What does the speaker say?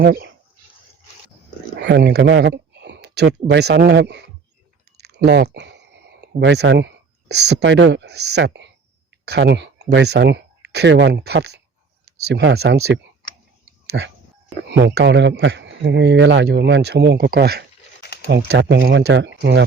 ครับ อันนี้ก็มาครับ ชุดไบซันนะครับ รอก ไบซันสไปเดอร์แซด คันไบซัน K1 พัด 15-30 อ่ะ หมองเก่าแล้วครับอ่ะมีเวลาอยู่ประมาณชั่วโมงกว่าๆลองจัดมันจะงับ